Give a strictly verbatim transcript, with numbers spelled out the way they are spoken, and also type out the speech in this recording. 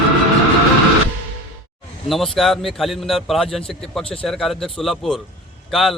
नमस्कार, मी खालिद मुन्यार, प्रहार जनशक्ती पक्ष, शहर कार्याध्यक्ष, सोलापूर. काल.